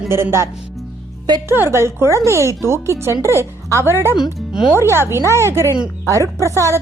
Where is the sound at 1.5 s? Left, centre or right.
Right.